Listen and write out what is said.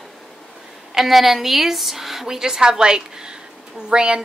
And then in these, we just have like random